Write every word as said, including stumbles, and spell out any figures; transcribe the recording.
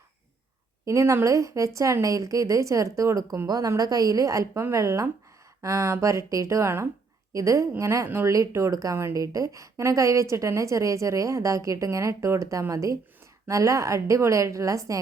ഇനി നമ്മൾ വെച്ച എണ്ണയിലേക്ക് ഇത് ചേർത്ത് കൊടുക്കുമ്പോൾ നമ്മുടെ കയ്യിൽ അല്പം വെള്ളം പുരട്ടിയിട്ട് വേണം ഇത് ഇങ്ങനെ നുള്ളി ഇട്ട് കൊടുക്കാൻ വേണ്ടിയിട്ട്. ഇങ്ങനെ കൈ വെച്ചിട്ട് തന്നെ ചെറിയ ചെറിയ ഇതാക്കിയിട്ട് ഇങ്ങനെ ഇട്ട് കൊടുത്താൽ മതി. നല്ല അടിപൊളിയായിട്ടുള്ള സ്നാക്സ്.